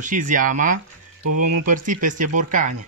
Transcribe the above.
Și zeama o vom împărți peste borcane.